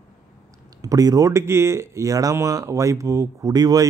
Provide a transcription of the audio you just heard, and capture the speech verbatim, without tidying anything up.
ఇప్పుడు ఈ రోడ్డుకి ఎడమ వైపు, కుడి వైపు.